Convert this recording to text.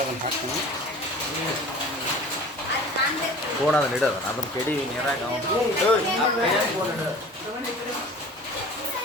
Phone ಅದನ್ನ ಇಡೋದ, ಅದನ್ನ ಕೆಡಿ ನೀರಾಗ. ಫೋನ್.